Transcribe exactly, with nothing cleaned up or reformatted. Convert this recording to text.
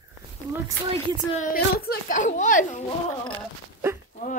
Looks like it's a... It looks like I won. Whoa.